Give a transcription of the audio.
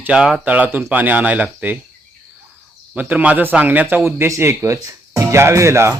च्या तळातून पाणी आणायला लागते. मात्र माझा सांगण्याचा उद्देश एकच की ज्या वेळेला.